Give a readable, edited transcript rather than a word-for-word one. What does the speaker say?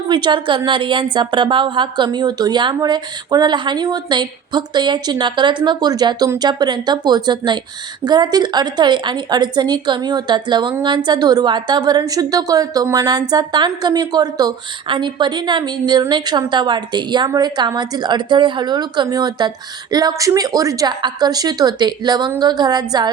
विचार करणारे यांचा प्रभाव हा कमी होतो. यामुळे कोणाला हानी होत नाही, फक्त याची नकारात्मक ऊर्जा तुमच्यापर्यंत पोहोचत नाही. घरातील अडथळे आणि अडचणी कमी होतात. लवंगांचा धूर वातावरण शुद्ध करतो, मनाचा ताण कमी करतो आणि परिणामी निर्णय क्षमता वाढते. यामुळे कामातील अडथळे हळूहळू कमी होतात. लक्ष्मी ऊर्जा आकर्षित होते. लवंग घरात जाळ.